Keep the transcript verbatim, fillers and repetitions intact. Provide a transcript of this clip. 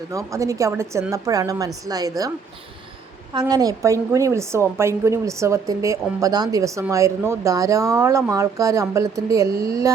അതെനിക്ക് അവിടെ ചെന്നപ്പോഴാണ് മനസ്സിലായത്. അങ്ങനെ പൈങ്കുനി ഉത്സവം, പൈങ്കുനി ഉത്സവത്തിന്റെ ഒമ്പതാം ദിവസമായിരുന്നു. ധാരാളം ആൾക്കാർ അമ്പലത്തിന്റെ എല്ലാ.